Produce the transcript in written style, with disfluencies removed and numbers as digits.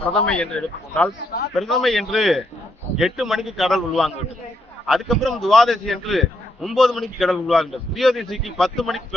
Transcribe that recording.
பிரதமை என்று எடுத்துக்கொண்டால் பிரதமை என்று 8 மணிக்கு கடல் உள்வாங்குகின்றது. அதுக்கப்புறம் துவாதசி என்று 9 மணிக்கு கடல் உள்வாங்குகின்றது. திரியோதசிக்கு 10 மணிக்கு.